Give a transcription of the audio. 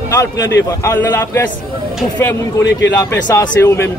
Al pran devan, al nan laprès pou fè moun konnen ke lapè sa a se yo menm.